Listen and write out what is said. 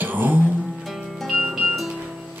True.